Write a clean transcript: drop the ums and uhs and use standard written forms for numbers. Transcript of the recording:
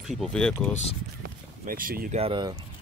People vehicles. Make sure you got a